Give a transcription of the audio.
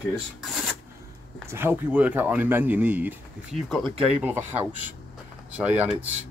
Is to help you work out how many men you need. If you've got the gable of a house, say, and it's